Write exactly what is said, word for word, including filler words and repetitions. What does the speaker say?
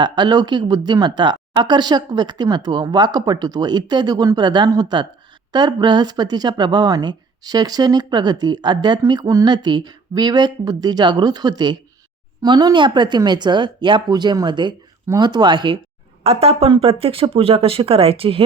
अलौकिक बुद्धिमत्ता, आकर्षक व्यक्तिमत्व, वाकपटुत्व इत्यादी गुण प्रदान होतात. तर बृहस्पतीच्या प्रभावाने शैक्षणिक प्रगती, आध्यात्मिक उन्नती, विवेक बुद्धी जागृत होते. म्हणून या प्रतिमेचं या पूजेमध्ये महत्त्व आहे. आता आपण प्रत्यक्ष पूजा कशी करायची हे.